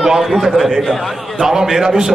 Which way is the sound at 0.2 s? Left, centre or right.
Centre.